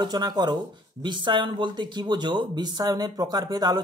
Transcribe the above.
আলোচনা করো। বিশ্বায়ন বলতে কি বোঝো? বিশ্বায়নের প্রকারভেদ।